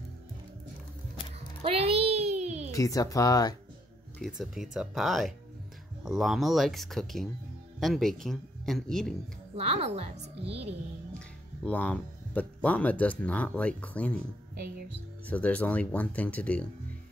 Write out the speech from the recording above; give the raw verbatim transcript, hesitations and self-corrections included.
What are these? Pizza pie. Pizza, pizza, pie. Llama likes cooking and baking and eating. Llama loves eating. Llama, but Llama does not like cleaning. Figures. So there's only one thing to do.